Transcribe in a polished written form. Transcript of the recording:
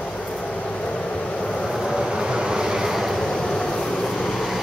(no speech)